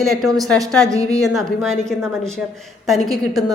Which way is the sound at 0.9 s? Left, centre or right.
Centre.